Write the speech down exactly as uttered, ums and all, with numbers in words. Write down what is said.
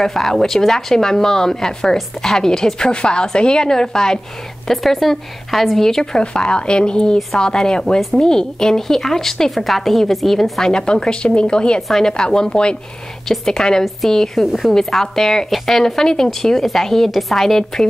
Profile, which it was actually my mom at first had viewed his profile. So he got notified, this person has viewed your profile, and he saw that it was me. And he actually forgot that he was even signed up on Christian Mingle. He had signed up at one point just to kind of see who, who was out there. And the funny thing too is that he had decided previously